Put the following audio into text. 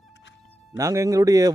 நாங்கள் எங்களுடைய